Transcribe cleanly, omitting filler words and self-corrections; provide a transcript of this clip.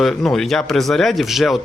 Ну, я при заряді вже от.